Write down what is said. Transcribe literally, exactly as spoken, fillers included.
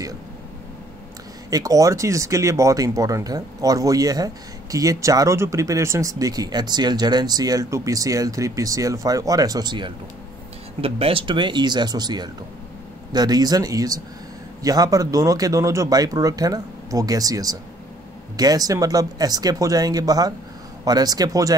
एक और चीज़ इसके लिए बहुत इंपॉर्टेंट है और वो ये है कि ये चारों जो प्रिपरेशंस देखी H C L, Z N C L two, P C L three, P C L five और S O C L two, the best way is S O C L two. The reason is यहाँ पर दोनों के दोनों जो by product है ना वो गैसियस है। गैस से मतलब एस्केप हो जाएंगे बाहर और एस्केप हो जाएंगे।